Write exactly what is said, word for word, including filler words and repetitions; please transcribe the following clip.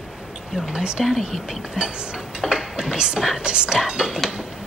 You're almost out of here, Pigface. Wouldn't be smart to start anything.